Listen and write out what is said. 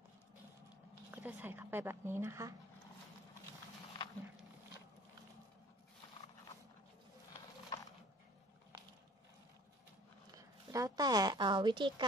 ก็จะใส่เข้าไปแบบนี้นะคะ แล้วแต่วิธีการ